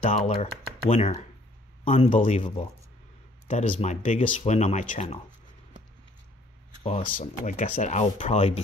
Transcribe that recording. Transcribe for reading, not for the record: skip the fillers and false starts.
winner. Unbelievable. That is my biggest win on my channel. Awesome. Like I said, I'll probably be